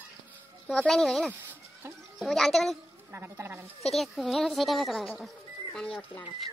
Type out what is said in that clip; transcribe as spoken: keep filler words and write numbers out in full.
ମୁଁ ଅଫଲାଇନ୍ ହେଇଗଲି ନା, ମୁଁ ଜାଣିତେ ଗନି। ବାବା ଦିତଲେ ବାଲା। ସେଠି ମେନ୍ ହେଉଛି, ସେଇ ଟାଇମ୍ରେ ଚଲାନି। ପାଣି ଉଠିଲା।